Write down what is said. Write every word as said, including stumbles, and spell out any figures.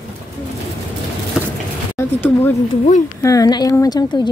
Itu pun, itu pun. Ha, nak yang macam tu je.